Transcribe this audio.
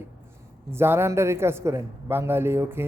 যার আন্ডারে কাজ করেন, বাঙালি হোক।